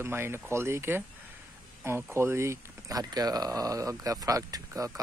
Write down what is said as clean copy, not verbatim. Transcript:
Mein Kollege hat gefragt.